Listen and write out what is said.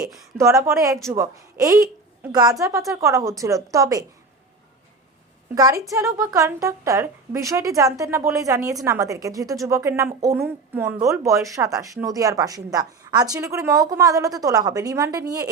ধরা পড়ে এক যুবক। এই গাঁজা পাচার করা হচ্ছিল, তবে গাড়ির চালক বা কন্ডাক্টর বিষয়টি জানতেন না বলেই জানিয়েছেন আমাদেরকে। ধৃত যুবকের নাম অনু মণ্ডল, বয়স 27, নদিয়ার বাসিন্দা। আজ শিলিগুড়ি মহকুমা আদালতে তোলা হবে। রিমান্ডে নিয়ে।